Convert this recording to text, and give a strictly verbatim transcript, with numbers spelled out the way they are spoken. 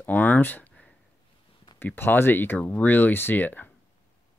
Arms. If you pause it, you can really see it.